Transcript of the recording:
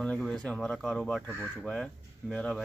की वजह से हमारा कारोबार ठप हो चुका है। मेरा भाई।